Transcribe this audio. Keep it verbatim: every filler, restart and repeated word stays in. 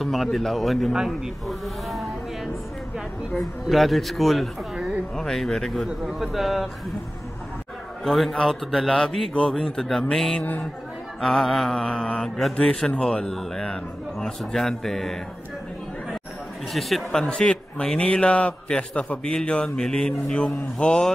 Mga dilaw o hindi mo? Ah, hindi po. Yes, sir. Graduate school. Graduate school. Okay, very good. Going out to the lobby, going to the main uh, graduation hall. Ayan, mga estudyante. This is it, Pansit, Maynila, Fiesta Pavilion, Millennium Hall.